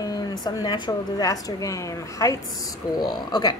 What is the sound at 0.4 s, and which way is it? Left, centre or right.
Speech, centre.